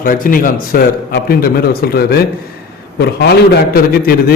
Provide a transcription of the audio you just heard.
Rajinikanth sir அப்படின்ற மாதிரி அவர் சொல்கிறாரு. ஒரு ஹாலிவுட் ஆக்டருக்கே தெரியுது.